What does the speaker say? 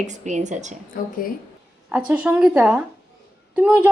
Experience আছে। ওকে। আচ্ছা সঙ্গীতা, তুমি ওই